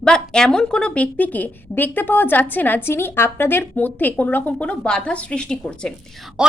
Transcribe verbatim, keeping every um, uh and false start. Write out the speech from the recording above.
বা এমন কোনো ব্যক্তিকে দেখতে পাওয়া যাচ্ছে না যিনি আপনাদের মধ্যে কোনো রকম কোনো বাধা সৃষ্টি করছেন।